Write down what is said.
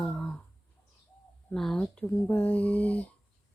หนาวจุงเบย